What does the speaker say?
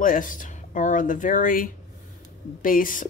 List are on the very base.